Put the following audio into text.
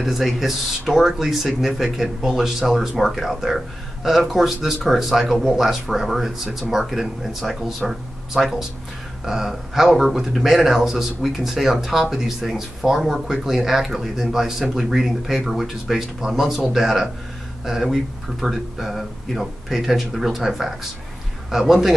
It is a historically significant bullish seller's market out there. Of course, this current cycle won't last forever. It's a market and cycles are cycles. However, with the demand analysis, we can stay on top of these things far more quickly and accurately than by simply reading the paper, which is based upon months-old data. And we prefer to pay attention to the real-time facts. One thing